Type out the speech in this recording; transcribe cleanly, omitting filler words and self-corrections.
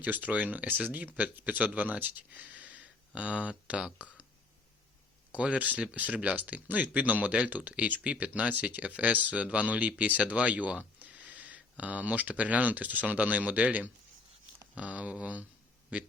Встроєну SSD 512. Так. Колір сріблястий. Ну і відповідно модель тут HP 15 FS 2052 UA. Можете переглянути стосовно даної моделі. Від